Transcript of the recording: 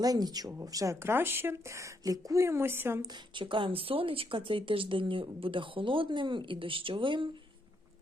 Але нічого, вже краще, лікуємося, чекаємо сонечка. Цей тиждень буде холодним і дощовим.